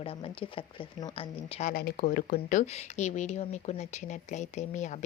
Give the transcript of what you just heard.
మంచి సక్సెస్ను అందించాలని కోరుకుంటూ, ఈ వీడియో మీకు నచ్చినట్లయితే మీ